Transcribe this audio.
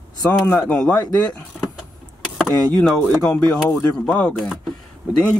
Some not gonna like that, and you know, it's gonna be a whole different ball game. But then you